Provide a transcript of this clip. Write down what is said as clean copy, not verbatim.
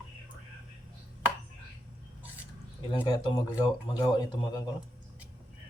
Ilan kaya ito magawa nito mga kangkong?